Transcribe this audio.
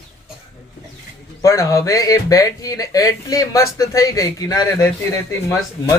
પણ હવે એ બેઠી ને એટલી મસ્ત થઈ ગઈ, કિનારે રહેતી રહેતી મસ્ત.